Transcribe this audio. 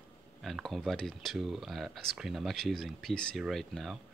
and convert it into a screen. I'm actually using PC right now.